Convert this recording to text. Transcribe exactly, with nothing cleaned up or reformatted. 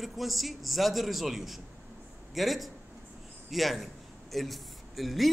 Frequency زاد ال resolution. Get it؟ يعني ال.